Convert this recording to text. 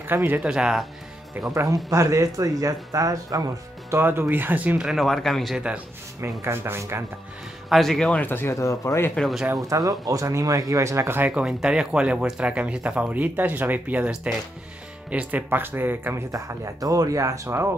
Camiseta, o sea, te compras un par de estos y ya estás, vamos, toda tu vida sin renovar camisetas. Me encanta, me encanta. Así que bueno, esto ha sido todo por hoy. Espero que os haya gustado. Os animo a que escribáis en la caja de comentarios cuál es vuestra camiseta favorita, si os habéis pillado este pack de camisetas aleatorias o algo.